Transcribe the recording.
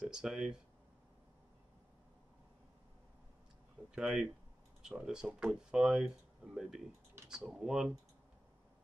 Hit save. Okay, try this on 0.5 and maybe this on 1.